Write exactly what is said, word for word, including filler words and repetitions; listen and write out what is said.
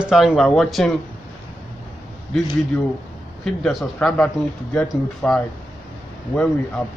Time you are watching this video, hit the subscribe button to get notified when we upload.